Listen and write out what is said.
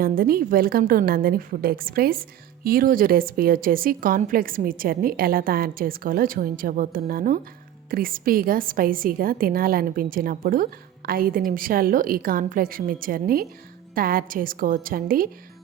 Nandini, welcome to Nandini food express. ఈరోజు recipe వచ్చేసి cornflakes మిక్చర్ని ఎలా తయారు చేసుకోవాలో చూపించబోతున్నాను. క్రిస్పీగా స్పైసీగా తినాలనిపించినప్పుడు 5 నిమిషాల్లో ఈ కార్న్ఫ్లెక్స్ మిక్చర్ని తయారు చేసుకోవచ్చండి.